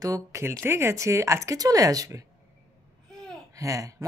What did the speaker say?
তো খেলতে গেছে, আজকে চলে আসবে। হ্যাঁ।